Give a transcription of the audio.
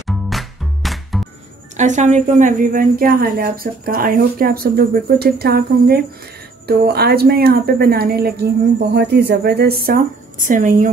अस्सलाम वालेकुम एवरीवन, क्या हाल है आप सबका। I hope कि आप सब लोग बिल्कुल ठीक ठाक होंगे। तो आज मैं यहाँ पे बनाने लगी हूँ बहुत ही ज़बरदस्त सा सेवइयों।